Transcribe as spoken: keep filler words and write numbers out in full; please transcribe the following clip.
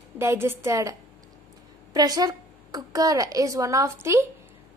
digested. Pressure cooker is one of the